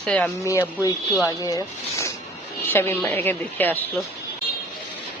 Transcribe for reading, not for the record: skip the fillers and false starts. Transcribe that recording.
আম্মি আব্বু একটু আগে শামীম ভাইয়াকে দেখে আসলো।